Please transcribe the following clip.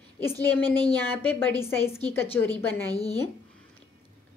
इसलिए मैंने यहाँ पे बड़ी साइज़ की कचौरी बनाई है।